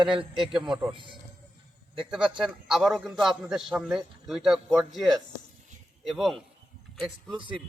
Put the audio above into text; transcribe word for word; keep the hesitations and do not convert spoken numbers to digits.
Channel একে motors. দেখতে পাচ্ছেন, আবারও কিন্তু আপনাদের সামনে দুইটা গর্জিয়াস এবং এক্সক্লুসিভ।